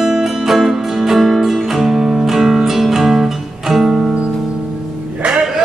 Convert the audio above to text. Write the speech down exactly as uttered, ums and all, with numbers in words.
(no speech)